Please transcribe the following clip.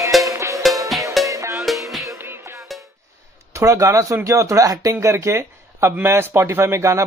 थोड़ा गाना सुन के और थोड़ा एक्टिंग करके अब मैं स्पॉटिफाई में गाना।